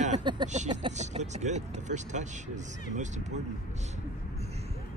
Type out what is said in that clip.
Yeah, she looks good. The first touch is the most important.